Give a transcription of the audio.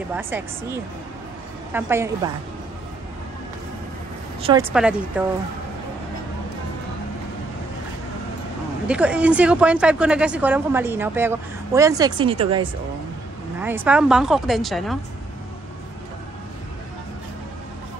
Diba? Sexy. Saan pa yung iba? Shorts pala dito. Oh, hindi ko, in 0.5 ko na guys, hindi ko alam kung malinaw. Pero, uy, ang sexy nito guys. Oh, nice. Parang Bangkok din siya, no?